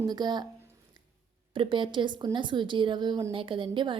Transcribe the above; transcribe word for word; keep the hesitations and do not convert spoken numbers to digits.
ముందుగా ప్రిపేర్ చేసుకున్న సూజీ రవ్వ ఉన్నాయి కదండి.